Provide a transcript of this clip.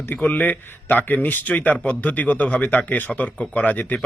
করলে তাকে নিশ্চয়ই তার পদ্ধতিগতভাবে তাকে সতর্ক করা যেতে।